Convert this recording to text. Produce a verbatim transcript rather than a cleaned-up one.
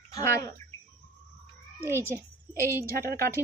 ভাত। এই যে এই ঝাঁটার কাঠি।